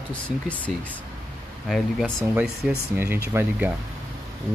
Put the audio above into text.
5 e 6. Aí a ligação vai ser assim, a gente vai ligar o